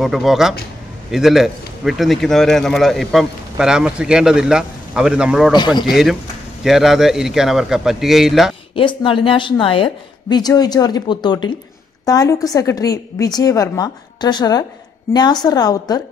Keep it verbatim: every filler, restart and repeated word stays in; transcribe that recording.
മുന്നോട്ട് പോകാം. ഇതിൽ വിട്ടു നിൽക്കുന്നവരെ നമ്മൾ ഇപ്പം പരാമർശിക്കേണ്ടതില്ല. അവർ നമ്മളോടൊപ്പം ചേരും. ചേരാതെ ഇരിക്കാൻ അവർക്ക് പറ്റുകയില്ല. S Nalinakshan Nair, Bijoy George Puthottil, taluk secretary Vijayavarma, treasurer Nasar Rawther.